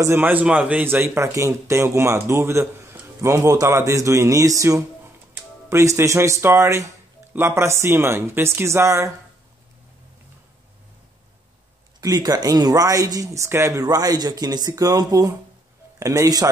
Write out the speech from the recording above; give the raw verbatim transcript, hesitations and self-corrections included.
Fazer mais uma vez aí para quem tem alguma dúvida. Vamos voltar lá desde o início. PlayStation Store, lá para cima em pesquisar. Clica em Ride, escreve Ride aqui nesse campo. É meio chato.